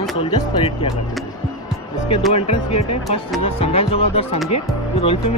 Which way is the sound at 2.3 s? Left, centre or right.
Centre.